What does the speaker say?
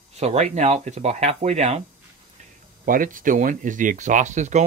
So right now, it's about halfway down. What it's doing is the exhaust is going.